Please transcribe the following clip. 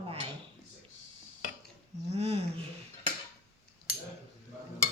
Bye.